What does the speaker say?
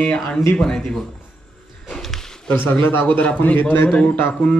अंडी पण आहे ती बघ. तर सगळ्यात अगोदर आपण घेतलाय तो टाकून.